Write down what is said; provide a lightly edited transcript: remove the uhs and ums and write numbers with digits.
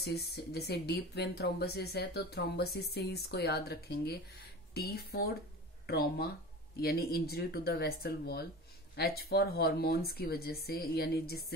जैसे deep vein thrombosis है तो थ्रोम्बोसिस से ही इसको याद रखेंगे। T for trauma यानी injury to the vessel wall, H for hormones की वजह से यानी जिससे।